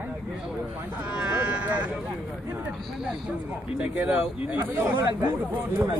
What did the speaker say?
Take it out. You need.